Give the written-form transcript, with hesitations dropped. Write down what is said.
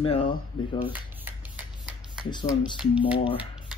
Smell because this one's more.